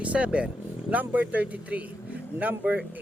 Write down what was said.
7, number 33, number